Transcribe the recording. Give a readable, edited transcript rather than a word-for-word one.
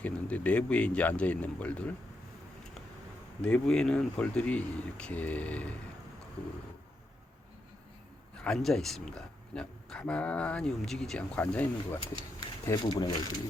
모르겠는데 내부에 이제 앉아 있는 벌들, 내부에는 벌들이 이렇게 앉아 있습니다. 그냥 가만히 움직이지 않고 앉아 있는 것 같아요. 대부분의 벌들이.